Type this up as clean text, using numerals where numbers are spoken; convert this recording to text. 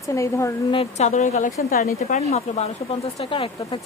এই ধরনের চাদরের কালেকশন তারা নিতে পারেন মাত্র 1250 টাকা। একটা থাকছে।